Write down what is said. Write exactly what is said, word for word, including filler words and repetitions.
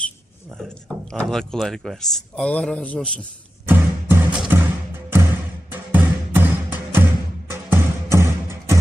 Evet. Allah kolaylık versin. Allah razı olsun.